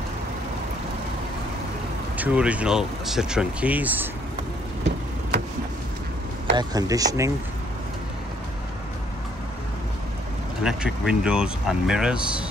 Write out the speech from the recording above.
Two original Citroen keys, air conditioning, electric windows and mirrors.